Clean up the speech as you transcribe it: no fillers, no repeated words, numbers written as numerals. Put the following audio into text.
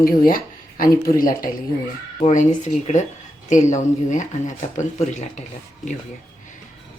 घेऊया आणि पुरी लाटायला घेऊया. पोळ्याने सगळीकडं तेल लावून घेऊया आणि आता आपण पुरी लाटायला घेऊया.